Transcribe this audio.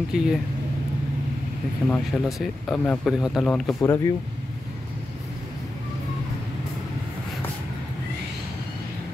की ये देखिए माशाल्लाह से। अब मैं आपको दिखाता हूँ लॉन का पूरा व्यू।